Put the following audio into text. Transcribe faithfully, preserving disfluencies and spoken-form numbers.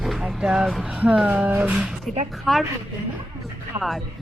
একটা, এটা খাড় বলতো না, খাড়।